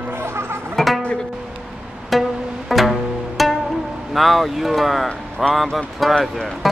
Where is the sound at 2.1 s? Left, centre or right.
Centre.